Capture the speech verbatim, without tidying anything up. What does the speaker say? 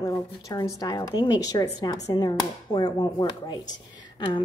Little turnstile thing. Make sure it snaps in there or it won't work right. Um,